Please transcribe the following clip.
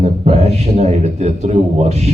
പാഷനായെടുത്ത് എത്രയോ വർഷം.